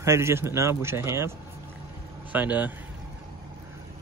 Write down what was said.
Height adjustment knob, which I have. Find a